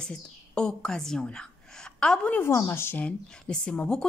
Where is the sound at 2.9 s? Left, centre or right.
Centre.